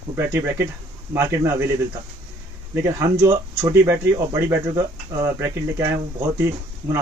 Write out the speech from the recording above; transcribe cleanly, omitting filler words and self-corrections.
वो battery bracket market में available था। लेकिन हम जो छोटी बैटरी और बड़ी बैटरी का ब्रैकेट लेके आए हैं वो बहुत ही।